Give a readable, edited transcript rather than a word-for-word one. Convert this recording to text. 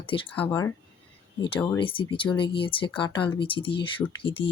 রাতের খাবার, এটাও রেসিপি চলে গিয়েছে কাঁঠাল বিচি দিয়ে শুটকি দিয়ে।